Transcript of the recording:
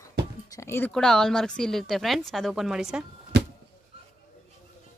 ಇದು ಕೂಡ ಹಾಲ್ mark seal ಇರುತ್ತೆ ಫ್ರೆಂಡ್ಸ್. ಅದು ಓಪನ್ ಮಾಡಿ ಸರ್.